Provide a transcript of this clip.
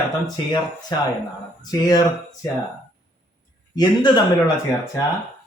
അർത്ഥം ചേർച്ച എന്നാണ്. ചേർച്ച. എന്ത് തമ്മിലുള്ള ചേർച്ച?